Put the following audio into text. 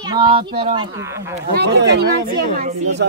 No, pero... Ay, que este animal sí es mansito.